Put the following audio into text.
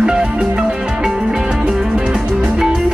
(no speech)